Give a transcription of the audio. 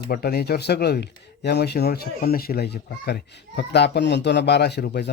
Button याच्यावर सगळं होईल. या मशीनवर 56 शिलाईचे प्रकार आहे. फक्त आपण म्हणतो ना 1200 रुपयाचा.